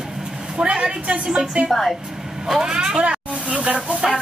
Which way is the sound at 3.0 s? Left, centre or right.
Right.